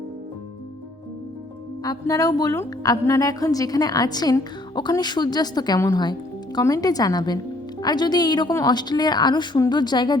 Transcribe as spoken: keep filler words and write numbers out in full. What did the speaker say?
আপনারাও বলুন, আপনারা এখন যেখানে আছেন ওখানে সূর্যাস্ত কেমন হয়, কমেন্টে জানাবেন। আর যদি এইরকম অস্ট্রেলিয়ার আরও সুন্দর জায়গা।